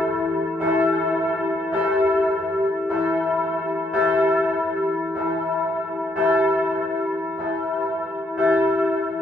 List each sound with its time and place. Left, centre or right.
0.7 s church bell: right
3.9 s church bell: right
8.4 s church bell: right